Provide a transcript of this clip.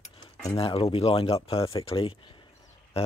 And that'll all be lined up perfectly.